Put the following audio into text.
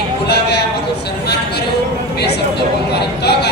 બોલાવ્યા, મારું સન્માન કર્યું, બે શબ્દો બોલવાની તક.